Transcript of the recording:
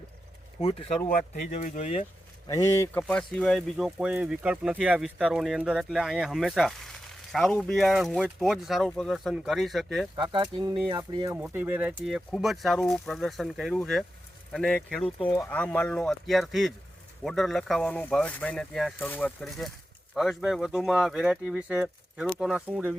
ફૂટ શરૂઆત થઈ જવી જોઈએ. અહીં કપાસ સિવાય બીજો કોઈ વિકલ્પ નથી આ વિસ્તારોની અંદર, એટલે અહીંયા હંમેશા સારું બિયારણ હોય તો જ સારું પ્રદર્શન કરી શકે. કાકા કિંગની આપણી આ મોટી વેરાયટીએ ખૂબ જ સારું પ્રદર્શન કર્યું છે અને ખેડૂતો આ માલનો અત્યારથી જ ઓર્ડર લખાવવાનું ભાવેશભાઈને ત્યાં શરૂઆત કરી છે. ભાવેશભાઈ, વધુમાં વેરાયટી વિશે ખેડૂતોના શું રિવ્યુ?